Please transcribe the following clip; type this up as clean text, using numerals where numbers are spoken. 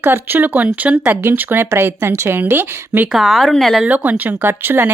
ఖర్చులు కొంచెం తగ్గించుకునే ప్రయత్నం చేయండి. మీకు 6 నెలల్లో కొంచెం ఖర్చులు అనేవి.